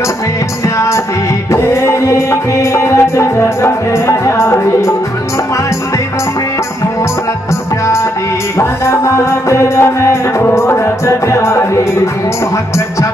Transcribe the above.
में न्यारी, तेरी कीरत जग में न्यारी। मन मंदिर में मूरत प्यारी, मन मंदिर में मूरत प्यारी। मोहक।